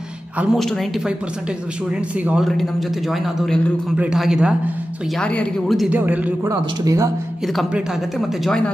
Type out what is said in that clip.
Almost 95% of students ಈಗ already ನಮ್ಮ ಜೊತೆ ಜಾಯ್ನ್ ಆದವರು ಎಲ್ಲರಿಗೂ ಕಂಪ್ಲೀಟ್ ಆಗಿದೆ. ಸೊ ಯಾರ್ಯಾರಿಗೆ ಉಳಿದಿದೆ ಅವರೆಲ್ಲರಿಗೂ ಕೂಡ ಆದಷ್ಟು ಬೇಗ ಇದು ಕಂಪ್ಲೀಟ್ ಆಗುತ್ತೆ. ಮತ್ತು ಜಾಯ್ನ್.